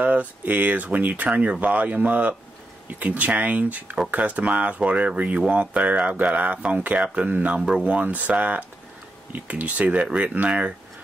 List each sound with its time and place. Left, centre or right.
0.0 s speech: right